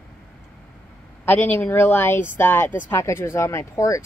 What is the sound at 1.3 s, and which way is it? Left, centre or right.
Speech, left.